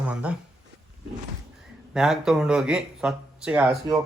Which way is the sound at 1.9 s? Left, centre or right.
Centre.